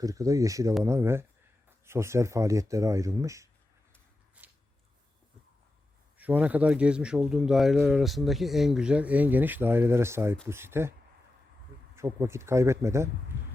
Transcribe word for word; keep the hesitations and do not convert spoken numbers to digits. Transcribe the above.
kırkı da yeşil alana ve sosyal faaliyetlere ayrılmış. Şu ana kadar gezmiş olduğum daireler arasındaki en güzel, en geniş dairelere sahip bu site. Çok vakit kaybetmeden.